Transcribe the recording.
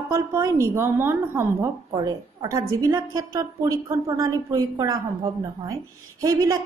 প্ৰকল্পই নিগমন সম্ভৱ কৰে। অৰ্থাৎ যিবিলাক ক্ষেত্ৰত পৰীক্ষণ প্ৰণালী প্ৰয়োগ কৰা সম্ভৱ নহয়, সেইবিলাক।